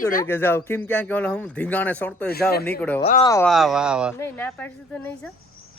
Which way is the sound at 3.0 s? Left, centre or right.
Centre.